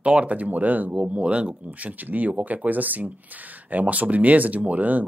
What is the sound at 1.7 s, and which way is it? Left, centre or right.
Speech, right.